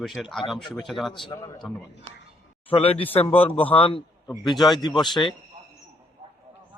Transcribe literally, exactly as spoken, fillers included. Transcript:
দিবসের আগাম শুভেচ্ছা জানাচ্ছি। ধন্যবাদ। ষোলোই ডিসেম্বর মহান বিজয় দিবসে।